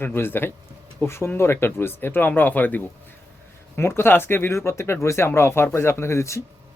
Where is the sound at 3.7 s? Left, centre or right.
Left.